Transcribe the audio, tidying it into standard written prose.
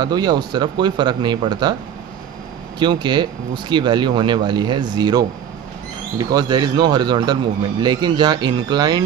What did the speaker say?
दो या उस तरफ, कोई फ़र्क नहीं पड़ता, क्योंकि उसकी वैल्यू होने वाली है 0, because there is no horizontal movement. लेकिन जहाँ इंक्लाइंड